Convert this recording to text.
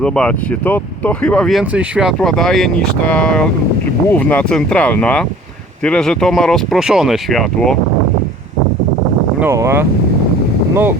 Zobaczcie, to chyba więcej światła daje niż ta główna, centralna. Tyle, że to ma rozproszone światło. No, a no.